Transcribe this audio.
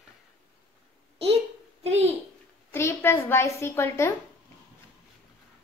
ഈ 3 3 plus y is equal to.